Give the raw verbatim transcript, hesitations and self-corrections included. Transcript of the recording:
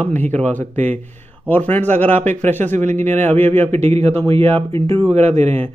नहीं करवा सकते। और फ्रेंड्स, अगर आप एक fresher civil engineer हैं, अभी अभी आपकी डिग्री खत्म हुई है, आप इंटरव्यू वगैरह दे रहे हैं।